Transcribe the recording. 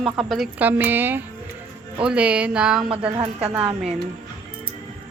Makabalik kami uli nang madalhan ka namin.